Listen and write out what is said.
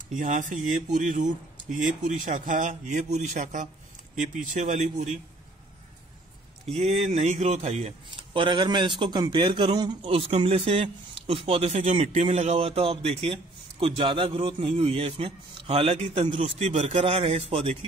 यहाँ से ये पूरी रूट, ये पूरी शाखा, ये पूरी शाखा, ये पीछे वाली पूरी, ये नई ग्रोथ आई है। और अगर मैं इसको कंपेयर करूं उस गमले से, उस पौधे से जो मिट्टी में लगा हुआ था, आप देखिए कुछ ज्यादा ग्रोथ नहीं हुई है इसमें। हालांकि तंदुरुस्ती बरकरार है इस पौधे की।